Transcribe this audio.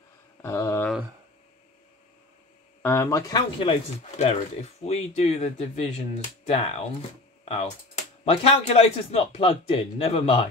My calculator's buried. If we do the divisions down... Oh, my calculator's not plugged in. Never mind.